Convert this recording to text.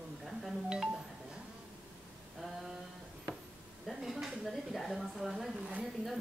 Kanunnya sudah ada. Dan memang sebenarnya tidak ada masalah lagi, hanya tinggal.